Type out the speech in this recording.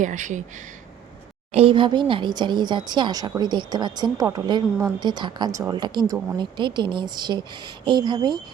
আসে। এইভাবেই নাড়িয়ে চাড়িয়ে যাচ্ছি। আশা করি দেখতে পাচ্ছেন পটলের মধ্যে থাকা জলটা কিন্তু অনেকটাই টেনে এসছে। এইভাবেই।